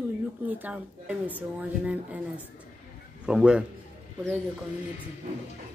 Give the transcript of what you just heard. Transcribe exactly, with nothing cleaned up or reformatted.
We look neat am. My name is Nwanjonam Ernest. From where? Oreze community.